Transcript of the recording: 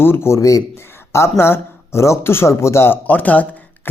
দূর করবে। আপনার রক্ত স্বল্পতা অর্থাৎ।